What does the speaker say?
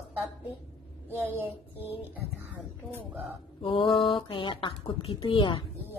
Tapi ya yang kiri ada hantu enggak? Oh, kayak takut gitu ya? Iya.